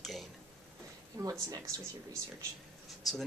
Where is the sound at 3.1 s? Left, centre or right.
Centre.